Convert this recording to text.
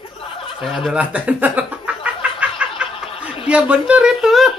Saya adalah tenor. Dia bener itu.